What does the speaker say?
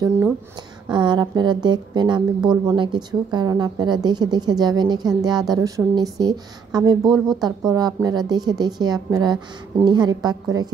জন্য। আর আপনারা দেখবেন, আমি বলবো না কিছু, কারণ আপনারা দেখে দেখে যাবেন। এখান দিয়ে আদা রসুন নিছি, আমি বলবো, তারপর আপনারা দেখে দেখে আপনারা নিহারি পাক করে।